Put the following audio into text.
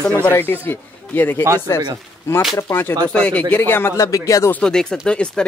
Varieties की ये देखिए इस टाइप से मात्र 5 है दोस्तों। एक गिर गया मतलब बिक गया दोस्तों, देख सकते हो इस तरह।